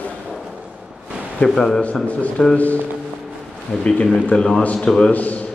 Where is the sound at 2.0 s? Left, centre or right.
Left.